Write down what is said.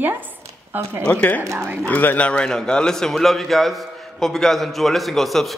Yes? Okay. Okay. Not right now. He was like, not right now. Guys, listen, we love you guys. Hope you guys enjoy. Listen, go subscribe.